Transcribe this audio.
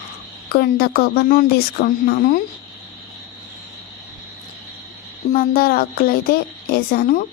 కొంత కొబ్బరి నూనె తీసుకుంటున్నాను. మందార ఆకులు అయితే వేసాను.